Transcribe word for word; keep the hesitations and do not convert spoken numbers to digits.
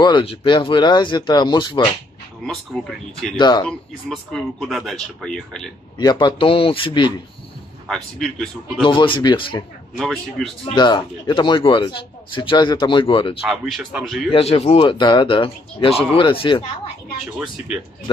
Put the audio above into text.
Городе. Первый раз это Москва. В Москву прилетели. Да. Потом из Москвы вы куда дальше поехали? Я потом в Сибирь. А, в Сибирь, то есть вы куда? Новосибирск. Новосибирск. Да, это мой город. Сейчас это мой город. А вы сейчас там живете? Я живу, да, да. Я живу в России. Ничего себе.